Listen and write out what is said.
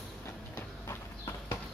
(no speech)